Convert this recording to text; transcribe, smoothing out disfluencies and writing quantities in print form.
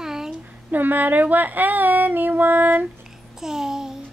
No matter what anyone say.